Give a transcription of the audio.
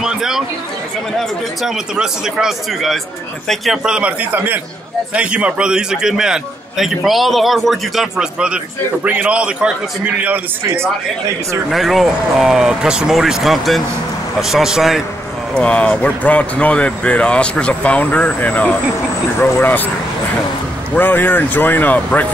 Come on down and come and have a good time with the rest of the crowds too, guys. And take care of Brother Martin también. Thank you, my brother. He's a good man. Thank you for all the hard work you've done for us, brother, for bringing all the car club community out of the streets. Thank you, sir. Negro, Custom Motors, Compton, Southside. We're proud to know that Oscar's a founder, and we roll with Oscar. We're out here enjoying breakfast.